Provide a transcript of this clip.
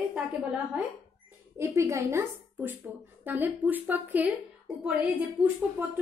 তাকে বলা হয় এপিগাইনাস পুষ্প। তাহলে পুষ্পাক্ষের উপরে যে পুষ্পপত্র।